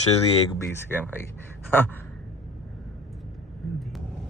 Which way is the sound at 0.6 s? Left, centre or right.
Centre.